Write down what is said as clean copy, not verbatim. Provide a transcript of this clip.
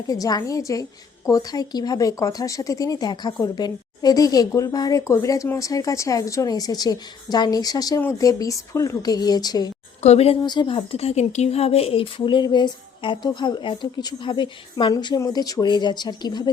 তাকে জানিয়ে যে কোথায় কিভাবে কথার সাথে তিনি দেখা করবেন। এদিকে গুলবাহারে কবিরাজ মশাইয়ের কাছে একজন এসেছে, যার নিঃশ্বাসের মধ্যে বিষ ফুল ঢুকে গিয়েছে। কবিরাজ মশাই ভাবতে থাকেন কিভাবে এই ফুলের বেশ এত কিছুভাবে মানুষের মধ্যে ছড়িয়ে যাচ্ছে আর কিভাবে।